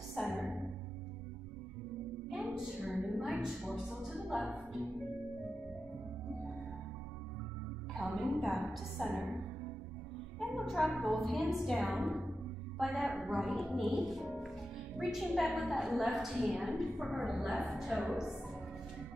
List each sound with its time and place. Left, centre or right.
0.2 s music: centre
2.3 s a sound: centre
7.9 s music: centre
10.5 s a woman's voice: centre